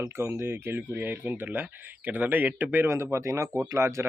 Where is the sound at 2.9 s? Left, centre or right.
Right.